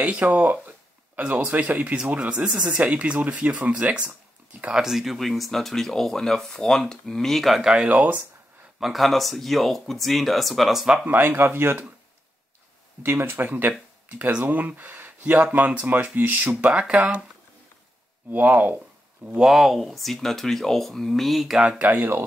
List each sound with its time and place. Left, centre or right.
0.0 s speech: right
2.7 s speech: right
4.7 s speech: centre
7.7 s speech: right
8.7 s speech: centre
11.1 s speech: right
13.0 s speech: right
16.7 s speech: right
18.3 s speech: right
19.4 s speech: centre
21.7 s speech: right